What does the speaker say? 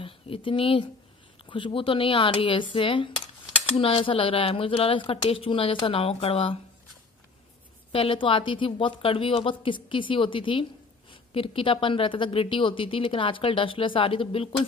इतनी खुशबू तो नहीं आ रही है इससे, चूना जैसा लग रहा है। मुझे तो लग रहा है इसका टेस्ट चूना जैसा ना हो, कड़वा। पहले तो आती थी बहुत कड़वी और बहुत किसकी सी होती थी, किरकिरापन रहता था, ग्रिटी होती थी, लेकिन आजकल डस्टलेस आ रही तो बिल्कुल।